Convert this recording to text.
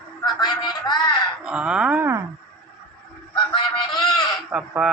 Ah. Papa.